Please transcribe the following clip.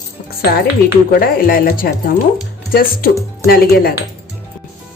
ఒకసారి వీటిని కూడా ఇలా ఇలా చేద్దాము, జస్ట్ నలిగేలాగా.